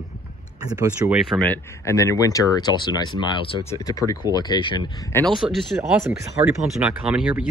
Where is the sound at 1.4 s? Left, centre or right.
Centre.